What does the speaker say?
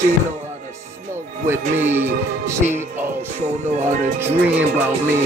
She know how to smoke with me. She also know how to dream about me.